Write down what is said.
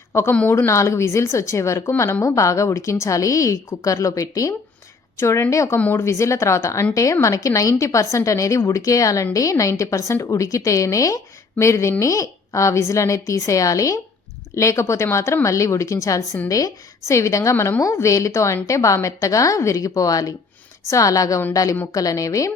ఒక 3-4 విజిల్స్ వచ్చే వరకు మనము బాగా ఉడికించాలి ఈ కుక్కర్లో పెట్టి. చూడండి, ఒక 3 విజిల్ల తర్వాత అంటే మనకి 90% అనేది ఉడికేయాలండి. 90% ఉడికితేనే మీరు దీన్ని ఆ విజిల్ అనేది తీసేయాలి, లేకపోతే మాత్రం మళ్ళీ ఉడికించాల్సిందే. సో ఈ విధంగా మనము వేలితో అంటే బాగా మెత్తగా విరిగిపోవాలి. సో అలాగా ఉండాలి ముక్కలు అనేవి.